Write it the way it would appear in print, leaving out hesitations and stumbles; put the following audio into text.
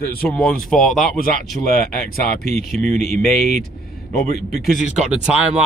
That someone's thought that was actually XRP community made. No, but because it's got the timeline.